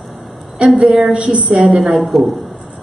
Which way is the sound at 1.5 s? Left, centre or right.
Right.